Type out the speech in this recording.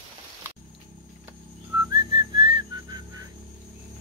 (no speech)